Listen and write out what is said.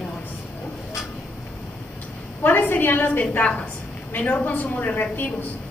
Menores. ¿Cuáles serían las ventajas? Menor consumo de reactivos.